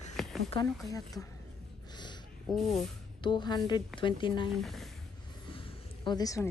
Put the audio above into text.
Magkano kaya to? Oh, 229. Oh, this one.